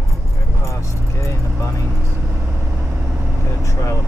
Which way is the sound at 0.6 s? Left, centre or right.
Left.